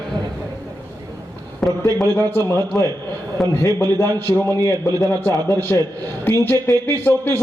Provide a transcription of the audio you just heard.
प्रत्येक बलिदानाचं महत्व आहे, पण हे बलिदान शिरोमणी आहेत, बलिदानाचा आदर्श आहेत. 333 34.